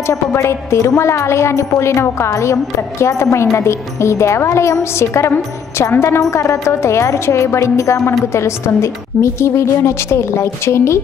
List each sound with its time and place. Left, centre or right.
0.0 s a woman's voice: left